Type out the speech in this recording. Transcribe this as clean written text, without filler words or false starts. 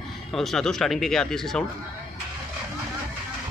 अब सुनाता हूँ स्टार्टिंग पे क्या आती है इसकी साउंड।